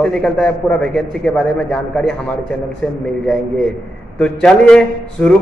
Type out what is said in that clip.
निकलता है पूरा वैकेंसी के बारे में जानकारी हमारे चैनल से मिल जाएंगे। तो चलिए शुरू।